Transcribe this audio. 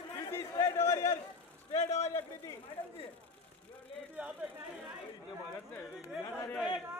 Kriti, straight over here, straight over here, Kriti. Kriti यहाँ पे।